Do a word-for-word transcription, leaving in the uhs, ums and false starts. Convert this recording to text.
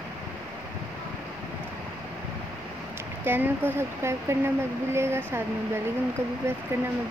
Channel को subscribe करना मत भूलिएगा, साथ में बेल आइकन को भी प्रेस करना मत।